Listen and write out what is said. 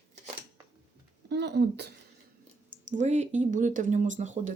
Ну, от, ви і будете в ньому знаходити.